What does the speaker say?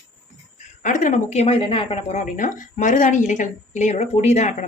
அடுத்து நம்ம முக்கியமாக இதில் என்ன ஆட் பண்ண போகிறோம் அப்படின்னா மருதாணி இலைகளோட பொடி தான் ஆட் பண்ண.